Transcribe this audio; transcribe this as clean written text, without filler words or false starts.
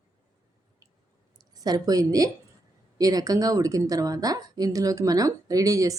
సరిపోయింది. ఈ రకంగా ఉడికిన తర్వాత ఇందులోకి మనం రెడీ.